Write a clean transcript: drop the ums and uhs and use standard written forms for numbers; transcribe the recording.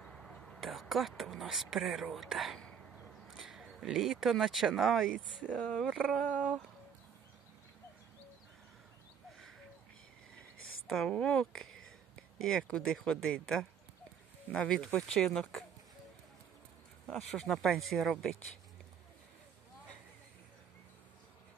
Така то у нас природа. Літо починається. Ура! Ставок. Є куди ходить, да? На відпочинок. А що ж на пенсії робить?